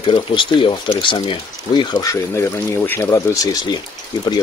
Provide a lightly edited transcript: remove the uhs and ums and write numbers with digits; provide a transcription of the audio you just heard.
Во-первых, пустые, а во-вторых, сами выехавшие, наверное, не очень обрадуются, если и приедут.